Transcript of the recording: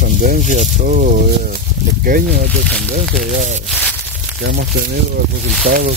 Descendencia, todo es pequeño, es descendencia ya que hemos tenido el resultado.